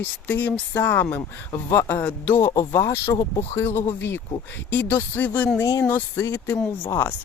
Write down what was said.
Тим самим до вашого похилого віку і до сивини носитиму вас.